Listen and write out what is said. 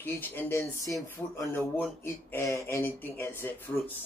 Cage and then same food on the won't eat anything except fruits.